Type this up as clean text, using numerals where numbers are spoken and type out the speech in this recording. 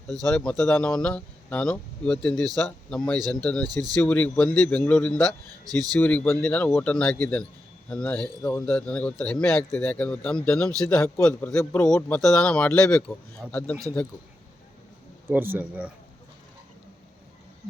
ಅದು ಸಾರಿ ಮತದಾನವನ್ನು ನಾನು ಇವತ್ತಿನ ದಿವಸ ನಮ್ಮ ಈ ಸೆಂಟರ್ನ ಶಿರಸಿ ಊರಿಗೆ ಬಂದು, ಬೆಂಗಳೂರಿಂದ ಶಿರಸಿ ಊರಿಗೆ ಬಂದು ನಾನು ಓಟನ್ನು ಹಾಕಿದ್ದೇನೆ. ನನಗೆ ಒಂಥರ ಹೆಮ್ಮೆ ಆಗ್ತಿದೆ. ಯಾಕಂದರೆ ನಮ್ಮ ಜನ್ಮಸಿದ್ಧ ಹಕ್ಕು ಅದು. ಪ್ರತಿಯೊಬ್ಬರು ಓಟ್ ಮತದಾನ ಮಾಡಲೇಬೇಕು. ಅದು ನಮ್ಮ ಸಿದ್ಧ ಹಕ್ಕು. ತೋರಿಸಿ ಅದು.